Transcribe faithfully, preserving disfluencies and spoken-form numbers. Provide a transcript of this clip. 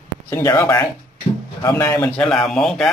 Xin chào các bạn. Hôm nay mình sẽ làm món cá.